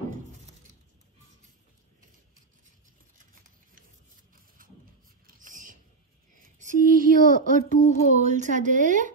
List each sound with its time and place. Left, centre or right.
4.6 s a sound: right
7.2 s a child's voice: left
8.1 s speech: right